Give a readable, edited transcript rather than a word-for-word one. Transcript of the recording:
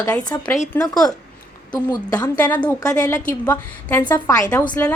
जगायचा प्रयत्न कर. तू मुद्दाम त्यांना धोका द्यायला किंवा त्यांचा फायदा उचलायला.